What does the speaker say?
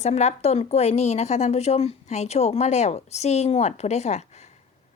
สำหรับต้นกล้วยนี่นะคะท่านผู้ชมให้โชคมาแล้ว4งวดพู้นเด้อค่ะ